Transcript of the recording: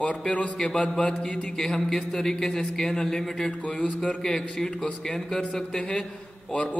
और फिर उसके बाद बात की थी कि हम किस तरीके से स्कैन अनलिमिटेड को यूज़ करके एक शीट को स्कैन कर सकते हैं और।